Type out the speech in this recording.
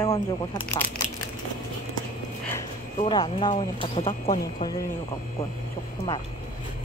100원 주고 샀다. 노래 안 나오니까 저작권이 걸릴 이유가 없군. 좋구만.